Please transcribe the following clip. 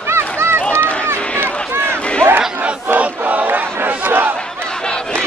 إحنا السلطة وإحنا الشعب.